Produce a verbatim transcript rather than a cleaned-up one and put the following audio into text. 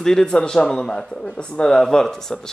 די ירידת הנשמה למטה. דאס איז נאר א ווארט, עס האט נישט.